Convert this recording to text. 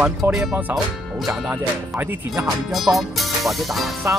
揾 Poly 幫手，好簡單啫，快啲填一下面張 form，或者打三。